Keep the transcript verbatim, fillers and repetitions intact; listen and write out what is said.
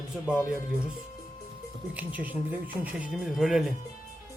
Bağlayabiliyoruz. Bu ikinci çeşidimiz, bir de üçüncü çeşidimiz röleli.